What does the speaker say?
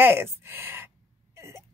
Yes.